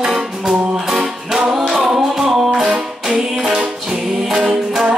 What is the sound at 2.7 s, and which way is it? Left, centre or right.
Music, right.